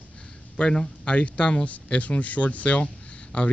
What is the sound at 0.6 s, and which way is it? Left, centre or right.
Speech, left.